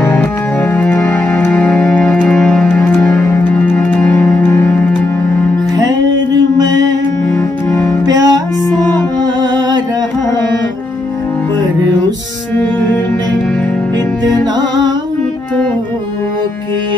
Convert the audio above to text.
खैर मैं प्यासा रहा पर उसने इतना तो किया।